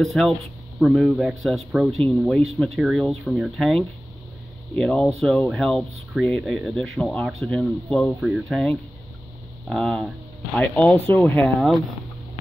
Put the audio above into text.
This helps remove excess protein waste materials from your tank. It also helps create additional oxygen flow for your tank. I also have